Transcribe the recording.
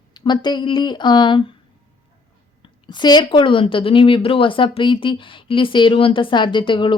ಮತ್ತು ಇಲ್ಲಿ ಸೇರ್ಕೊಳ್ಳುವಂಥದ್ದು, ನೀವಿಬ್ಬರು ಹೊಸ ಪ್ರೀತಿ ಇಲ್ಲಿ ಸೇರುವಂಥ ಸಾಧ್ಯತೆಗಳು.